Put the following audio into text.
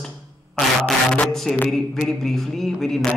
Let's say very, very briefly, very